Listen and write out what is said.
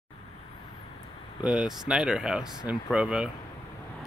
The Snyder House in Provo.